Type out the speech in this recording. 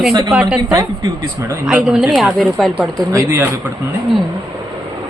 Front part అంతా. ₹550 madam. ₹550 పడుతుంది. 550 పడుతుంది.